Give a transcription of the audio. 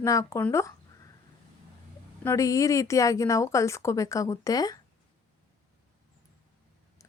ಹಾಕ್ಕೊಂಡು ನೋಡಿ, ಈ ರೀತಿಯಾಗಿ ನಾವು ಕಲಿಸ್ಕೋಬೇಕಾಗುತ್ತೆ.